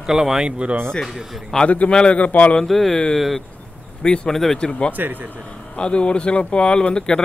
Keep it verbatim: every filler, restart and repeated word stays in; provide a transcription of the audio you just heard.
மக்கள்லாம் வாங்கிட்டு போயிடுவாங்க. சரி சரி சரி. அதுக்கு மேலே இருக்கிற பால் வந்து ஃப்ரீஸ் பண்ணி தான் வச்சுருப்போம். சரி சரி சரி. அது ஒரு சில பால் வந்து கெடுற.